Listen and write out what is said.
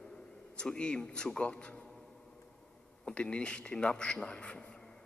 Zu ihm, zu Gott und ihn nicht hinabschneifen.